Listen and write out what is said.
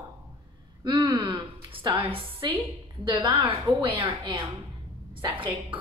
C'est un C devant un O et un M. Ça ferait.